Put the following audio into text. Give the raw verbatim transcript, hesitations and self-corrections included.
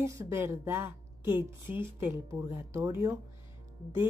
¿Es verdad que existe el purgatorio?